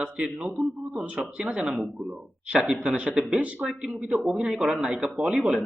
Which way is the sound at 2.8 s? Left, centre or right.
Centre.